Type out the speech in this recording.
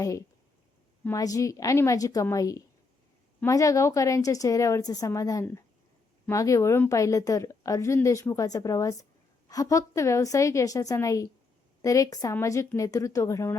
आहे. माझी आणि माझी कमाई, माझ्या गावकऱ्यांच्या चेहऱ्यावरचं समाधान. मागे वळून पाहिलं तर अर्जुन देशमुखाचा प्रवास हा फक्त व्यावसायिक यशाचा नाही, तर एक सामाजिक नेतृत्व घडवणारा.